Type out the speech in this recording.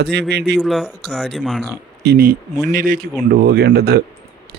അതിനുവേണ്ടിയുള്ള കാര്യമാണ് ഇനി മുന്നിലേക്ക് കൊണ്ടുപോകേണ്ടത്.